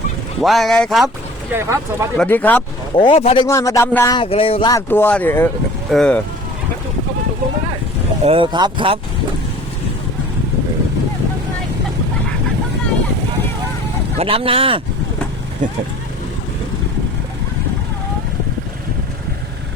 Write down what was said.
ว่าไงครับ ใหญ่ครับ สวัสดี สวัสดีครับ โอ้พาเด็กน้อยมาดำนาก็เลยลากตัวดิเออเออ เออครับครับ มาดำนา